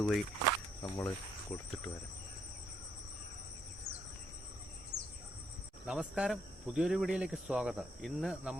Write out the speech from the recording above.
പോയി നമ്മൾ കൊടുത്തിട്ട് വരാം. നമസ്കാരം, പുതിയൊരു വീഡിയോയിലേക്ക് സ്വാഗതം. ഇന്ന് നമ്മൾ